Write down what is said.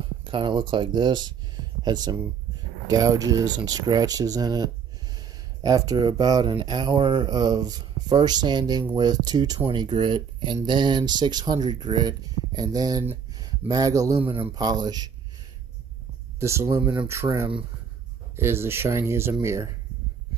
Kind of looked like this. Had some gouges and scratches in it. After about an hour of first sanding with 220 grit and then 600 grit and then mag aluminum polish, this aluminum trim is as shiny as a mirror.